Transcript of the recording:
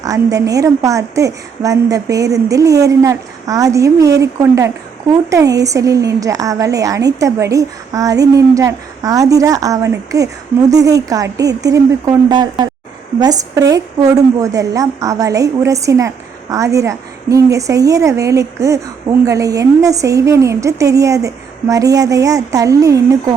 அந்த நேரம் பார்த்து வந்த பேருந்தில் ஏறினாள். ஆதியும் ஏறிக்கொண்டான். கூட்ட நெரிசலில் நின்ற அவளை அணைத்தபடி ஆதி நின்றான். ஆதிரா அவனுக்கு முதுகை காட்டி திரும்பிக் கொண்டாள். பஸ் பிரேக் போடும் போதெல்லாம் அவளை உரசினான். ஆதிரா, நீங்க செய்யற வேலைக்கு உங்களை என்ன செய்வேன் என்று தெரியாது. மரியாதையா தள்ளி நின்னுக்கோங்க.